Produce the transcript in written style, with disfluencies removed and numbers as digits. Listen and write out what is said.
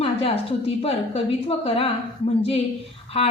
माझ्या स्तुतीपर कवित्व करा म्हणजे हा.